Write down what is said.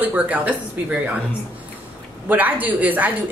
Work out. Let's just be very honest. What I do is I do